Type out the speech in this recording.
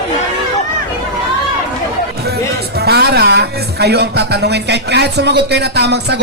Para kayo ang tatanungin. Kahit sumagot kayo na tamang sagot.